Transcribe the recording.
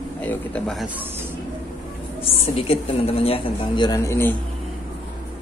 Ayo kita bahas sedikit teman-teman ya tentang joran ini.